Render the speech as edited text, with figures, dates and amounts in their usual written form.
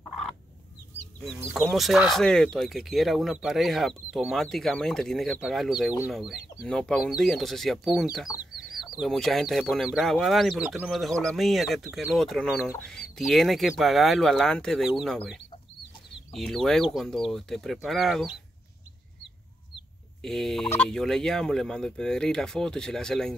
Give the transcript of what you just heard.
¿Cómo se hace esto? Al que quiera una pareja, automáticamente tiene que pagarlo de una vez, no para un día. Entonces se apunta, porque mucha gente se pone bravo. Ah, Dani, pero usted no me dejó la mía, que esto, que el otro. No, no. Tiene que pagarlo adelante de una vez. Y luego, cuando esté preparado, yo le llamo, le mando el pedigrí, la foto y se le hace la